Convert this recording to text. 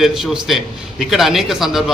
చూస్తే ఇక్కడ అనేక సందర్భాలు.